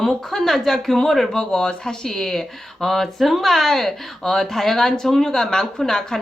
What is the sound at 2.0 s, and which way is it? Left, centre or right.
Speech, centre.